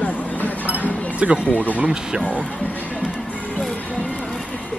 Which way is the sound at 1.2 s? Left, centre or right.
Right.